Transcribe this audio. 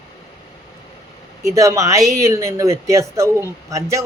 ഇത് മായയിൽ നിന്ന് വ്യത്യസ്തവും.